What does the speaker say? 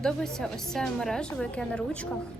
Подобається ось це мережево, яке на ручках.